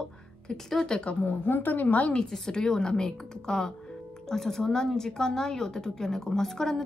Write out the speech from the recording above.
適当というかもう本当に毎日するようなメイクとか、朝そんなに時間ないよって時はね、こうマスカラ塗